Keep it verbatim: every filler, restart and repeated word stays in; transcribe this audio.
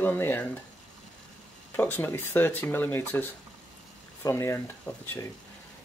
On the end, approximately thirty millimeters from the end of the tube.